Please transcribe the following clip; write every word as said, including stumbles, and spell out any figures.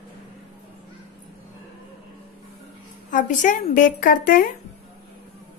अब इसे बेक करते हैं।